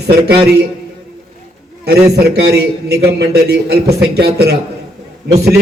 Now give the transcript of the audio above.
ಸರ್ಕಾರಿ, ಅರೆ ಸರ್ಕಾರಿ, ನಿಗಮ ಮಂಡಳಿ, ಅಲ್ಪಸಂಖ್ಯಾತರ, ಮುಸ್ಲಿಂ.